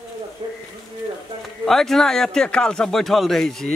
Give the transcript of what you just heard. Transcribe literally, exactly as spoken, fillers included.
एहिठिना एते कालसँ बैठल रहै छी।